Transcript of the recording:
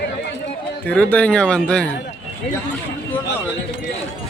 తిరుగుతాయి ఇంకా అంతే.